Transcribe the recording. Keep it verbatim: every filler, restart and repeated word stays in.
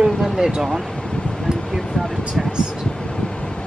The lid on and give that a test.